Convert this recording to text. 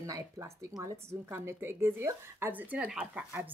ናይ ፕላስቲክ ማለት እዚ እውን ካብ ኔቶ እየ ገዚኦ። ኣብዚ እቲና ድሓርካ ኣብዚ።